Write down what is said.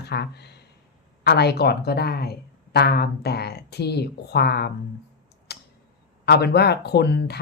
คะ อะไรก่อนก็ได้ ตามแต่ที่ความ เอาเป็นว่าคุณ